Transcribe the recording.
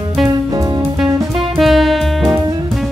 (no speech)